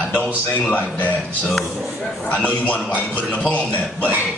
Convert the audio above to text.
I don't sing like that, so I know you wonder why you put in a poem that, but hey.